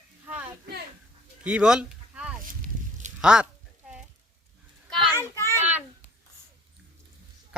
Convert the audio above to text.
কি বল? হাত। কান। কান।